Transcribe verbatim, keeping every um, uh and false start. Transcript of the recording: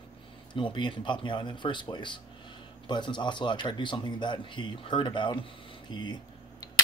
There won't be anything popping out in the first place. But since Ocelot tried to do something that he heard about, he